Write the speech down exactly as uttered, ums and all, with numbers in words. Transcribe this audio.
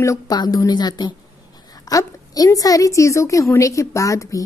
लोग पाँव धोने जाते हैं। अब इन सारी चीज़ों के होने के बाद भी।